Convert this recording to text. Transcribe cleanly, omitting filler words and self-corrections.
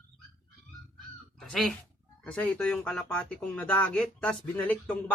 Kasi ito yung kalapati kong nadagit, tas binalik tong.